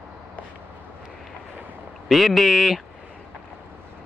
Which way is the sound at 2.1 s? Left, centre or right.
Centre.